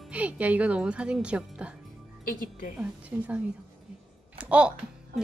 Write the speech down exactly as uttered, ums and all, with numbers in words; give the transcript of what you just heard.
야, 이거 너무 사진 귀엽다. 애기 때. 아, 춘삼이 덕배. 어!